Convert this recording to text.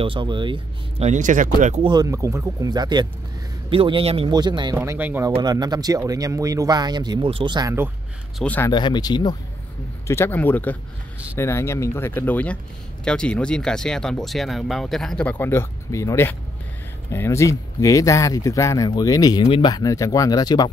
So với những xe đời cũ hơn mà cùng phân khúc cùng giá tiền. Ví dụ như anh em mình mua chiếc này nó loanh quanh còn là gần 500 triệu thì anh em mua Innova anh em chỉ mua được số sàn thôi, số sàn đời 2019 thôi, chưa chắc đã mua được cơ. Nên là anh em mình có thể cân đối nhé. Keo chỉ nó zin cả xe, toàn bộ xe là bao test hãng cho bà con được vì nó đẹp. Đấy, nó zin. Ghế da thì thực ra là ghế nỉ nguyên bản là chẳng qua người ta chưa bọc.